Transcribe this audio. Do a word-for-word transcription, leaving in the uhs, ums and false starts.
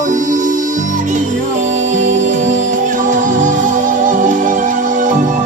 (no speech)